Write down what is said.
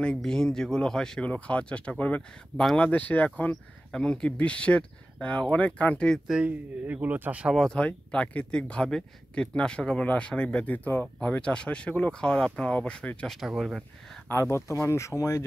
বিহীন যেগুলো হয় সেগুলো খাওয়ার চেষ্টা করবেন। বাংলাদেশে এখন এমনকি বিশ্বের অনেক কান্ট্রিতেই এগুলো চাষাবাদ হয় প্রাকৃতিকভাবে, কীটনাশক এবং রাসায়নিক ব্যতীতভাবে চাষ হয়, সেগুলো খাওয়ার আপনারা অবশ্যই চেষ্টা করবেন। আর বর্তমান সময়ে।